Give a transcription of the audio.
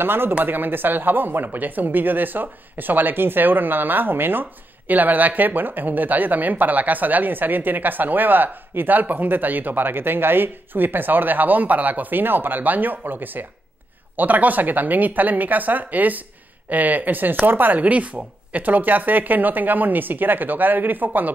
La mano, automáticamente sale el jabón. Bueno, pues ya hice un vídeo de eso, eso vale 15 euros nada más o menos, y la verdad es que, bueno, es un detalle también para la casa de alguien, si alguien tiene casa nueva y tal, pues un detallito para que tenga ahí su dispensador de jabón para la cocina o para el baño o lo que sea. Otra cosa que también instalé en mi casa es el sensor para el grifo. Esto lo que hace es que no tengamos ni siquiera que tocar el grifo cuando